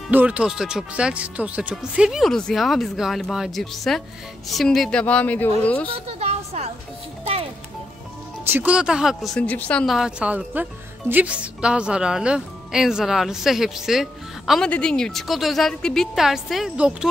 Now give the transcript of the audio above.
Doritos da çok güzel, Cheetos da çok güzel. Seviyoruz ya biz galiba cipsi. Şimdi devam ediyoruz. Çikolata daha sağlıklı. Sütten yapılıyor. Çikolata haklısın. Cipsten daha sağlıklı. Cips daha zararlı. En zararlısı hepsi. Ama dediğin gibi çikolata özellikle bitterse doktor.